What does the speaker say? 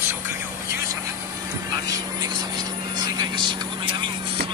職業は勇者だ。ある日目が覚めると世界が漆黒の闇に包ま